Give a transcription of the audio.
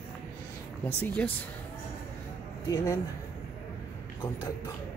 Las sillas tienen contacto.